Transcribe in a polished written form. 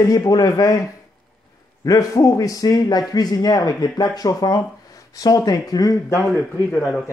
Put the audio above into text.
Cellier pour le vin, le four ici, la cuisinière avec les plaques chauffantes sont inclus dans le prix de la location.